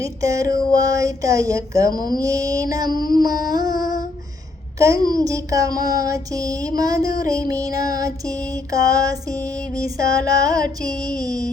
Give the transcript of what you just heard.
தருவாய் தயக்கமும் ஏனம்மா. காஞ்சி காமாட்சி மதுரை மீனாட்சி காசி விசாலாட்சி.